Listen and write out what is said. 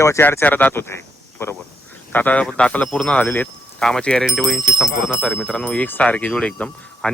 तेव्हा चार चार दात होते, बरोबर. तर आता दाताला पूर्ण झालेले आहेत. कामाची गॅरंटी वहींची संपूर्ण सर मित्रांनो, एक सारखी जोड एकदम. आणि.